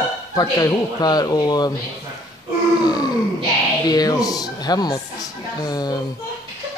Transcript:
Packa ihop här och bege oss hemåt.